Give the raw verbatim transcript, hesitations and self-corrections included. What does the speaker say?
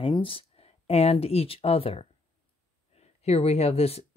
And each other. Here we have this.